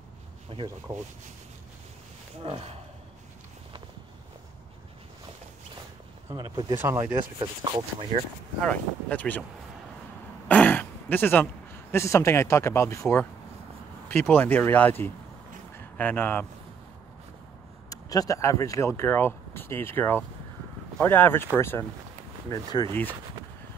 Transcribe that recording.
My ears are cold. I'm gonna put this on like this because it's cold for my ear. All right, let's resume. This is something I talked about before, people and their reality. And just the average little girl, teenage girl, or the average person, mid-30s.